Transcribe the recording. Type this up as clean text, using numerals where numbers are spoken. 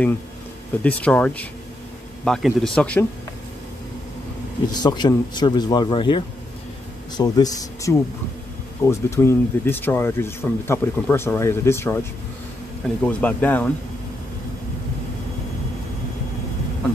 The discharge back into the suction. There's a suction service valve right here. So this tube goes between the discharge, which is from the top of the compressor right here is a discharge, and it goes back down.